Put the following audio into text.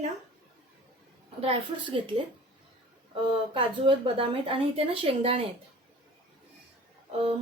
ना ड्रायफ्रुट्स घेतले, काजू आहेत, बदाम आहेत आणि इथे ना शेंगदाणे आहेत.